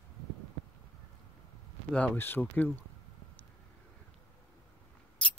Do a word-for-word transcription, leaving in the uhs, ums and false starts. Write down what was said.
That was so cool.